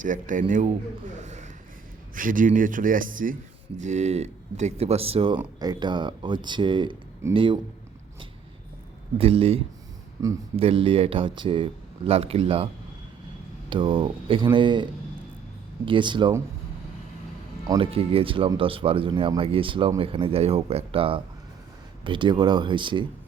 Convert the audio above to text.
একটা new video নিয়ে চলে আসছি। যে দেখতে পাচ্ছ এটা হচ্ছে নিউ দিল্লি, দিল্লি, এটা হচ্ছে লালকেল্লা। তো এখানে গিয়েছিলাম, অনেকে গিয়েছিলাম, 10-12 জনে আমরা গিয়েছিলাম। এখানে যাই হোক একটা ভিডিও করা হয়েছে।